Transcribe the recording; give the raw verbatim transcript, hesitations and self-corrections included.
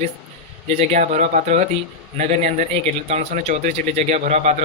જે જગ્યા ભરવાપાત્ર હતી, નગરની અંદર એક, એટલે ત્રણસો ને ચોત્રીસ જેટલી જગ્યા ભરવાપાત્ર.